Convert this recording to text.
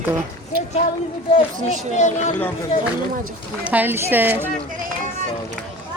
Hayırlı işler.